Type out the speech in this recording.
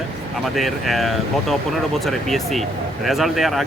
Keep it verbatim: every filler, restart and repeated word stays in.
আমাদের গত পনেরো বছরে পিএসসি রেজাল্ট দেওয়ার আগে।